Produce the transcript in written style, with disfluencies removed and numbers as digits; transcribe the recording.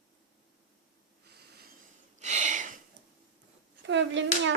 Problemi.